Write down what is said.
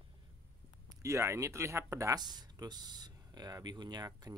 Ya, ini terlihat pedas, terus ya bihunnya kenyal.